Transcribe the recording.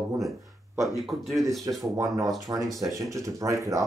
Wouldn't. But you could do this just for one nice training session, just to break it up.